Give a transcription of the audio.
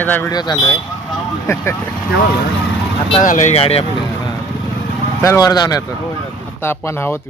Video चालू आहे. आता झालं ही गाडी आपली. चल वर जाऊन येतो. आता आपण आहोत.